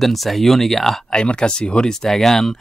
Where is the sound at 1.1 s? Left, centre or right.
Left.